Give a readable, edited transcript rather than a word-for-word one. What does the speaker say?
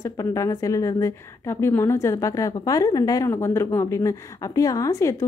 பண்ணுறாங்க செல்லுலேருந்து. அப்படியே மனோஜ் அதை பார்க்குறாரு. பாரு 2000 உனக்கு வந்திருக்கும் அப்படின்னு அப்படியே ஆசையை.